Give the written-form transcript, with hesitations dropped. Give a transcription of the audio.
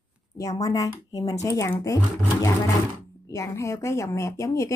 Vòng bên đây thì mình sẽ dằn tiếp và bên đây, dằn theo cái vòng nẹp giống như cái.